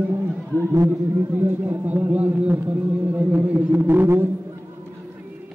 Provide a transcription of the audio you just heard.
Будет встречаться под гвардию спортсмена, который чемпион.